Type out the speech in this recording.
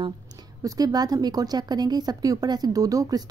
उसके बाद हम एक और चेक करेंगे, सबके ऊपर ऐसे दो दो क्रिस्टल।